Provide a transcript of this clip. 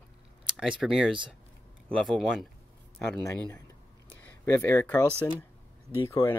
Ice Premieres, level 1 out of 99. We have Erik Karlsson, decoy.